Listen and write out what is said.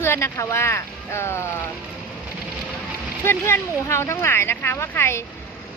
พื่อนๆนะคะว่า เพื่อนเพื่อนๆหมู่เฮาทั้งหลายนะคะ ว่าใคร